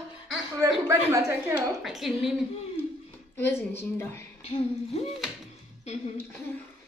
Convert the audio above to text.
Umekubali matokeo? Lakini mimi huwezi nishinda.